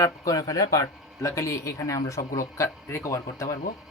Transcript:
করে ফেলে, but luckily এখানে আমরা সবগুলো রিকভার করতে পারবো।